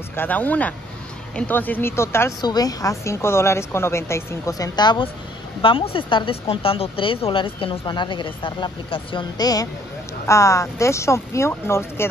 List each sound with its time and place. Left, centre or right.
0.1 s speech: centre